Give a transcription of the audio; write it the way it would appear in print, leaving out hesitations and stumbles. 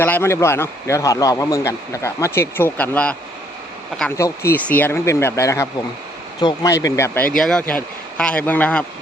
สไลด์มาเรียบร้อยเนาะเดี๋ยวถอดล้อมาเบิ่งกันแล้วก็มาเช็คโช้คกันว่า อาการโช้คที่เสียมันเป็นแบบใดนะครับ ผมโช้คไม่เป็นแบบใดเดี๋ยวเราจะพาให้เบิ่งนะครับ